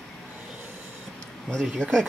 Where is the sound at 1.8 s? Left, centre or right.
Left.